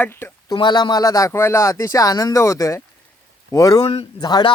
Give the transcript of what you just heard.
तुम्हाला मला दाखवायला अतिशय आनंद होतोय. वरून झाडं.